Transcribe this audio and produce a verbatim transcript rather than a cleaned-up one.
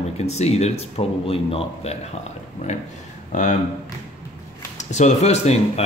We can see that it's probably not that hard, right? Um, so the first thing